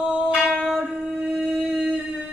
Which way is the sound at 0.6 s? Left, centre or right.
Centre.